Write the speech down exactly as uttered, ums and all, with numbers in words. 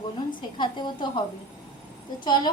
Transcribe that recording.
বলুন, শেখাতেও তো হবে। তো চলো।